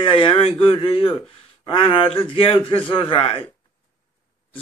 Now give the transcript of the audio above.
Ayaamaan ka horreeyo, waxaana dadkii Hawd ka soo raacay.